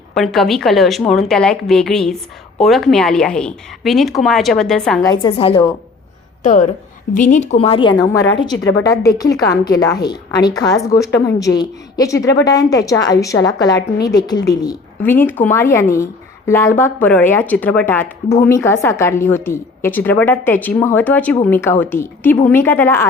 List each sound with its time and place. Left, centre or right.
0.1 s a woman's voice: centre
5.0 s a woman's voice: left
6.4 s a woman's voice: left; by 23.0 s centre